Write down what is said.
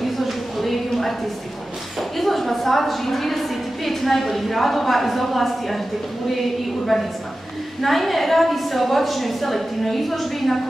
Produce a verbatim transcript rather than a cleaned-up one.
Izložbu Collegium Artisticum. Izložba sadrži trideset pet najboljih radova iz oblasti arhitekture i urbanizma. Naime, radi se o godišnjoj selektivnoj izložbi na